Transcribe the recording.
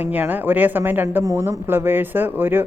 ഭംഗിയാണ്. ഒരേ സമയം രണ്ടും മൂന്നും ഫ്ലവേഴ്സ് ഒരു